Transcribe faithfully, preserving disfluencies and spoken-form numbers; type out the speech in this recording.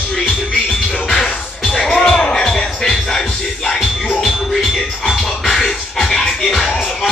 Street to me, you know what? Second on that best man type shit, like you on Korean, I fuck the bitch. I gotta get all of my.